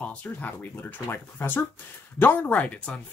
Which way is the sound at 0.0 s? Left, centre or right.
Centre.